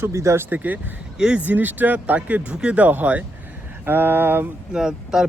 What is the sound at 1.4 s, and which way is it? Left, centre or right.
A man's voice, right.